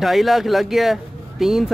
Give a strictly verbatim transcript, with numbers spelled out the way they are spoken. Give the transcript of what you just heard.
ढाई लाख लग गया है, तीन।